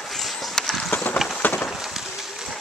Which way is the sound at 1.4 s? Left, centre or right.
Left.